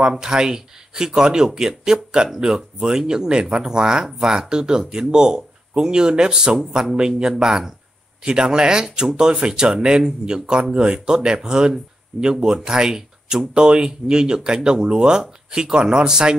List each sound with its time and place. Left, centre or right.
0.1 s speech: centre